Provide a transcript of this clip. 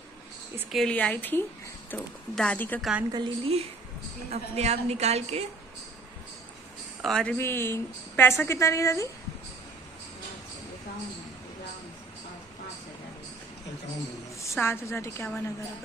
इसके लिए आई थी, तो दादी का कान का ले ली अपने आप निकाल के। और भी पैसा कितना लिया दादी? 7,051,000।